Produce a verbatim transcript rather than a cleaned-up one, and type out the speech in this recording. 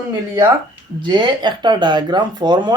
মিলিয়া যে একটা diagram form.